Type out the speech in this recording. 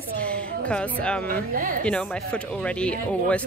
Because, you know, my foot already always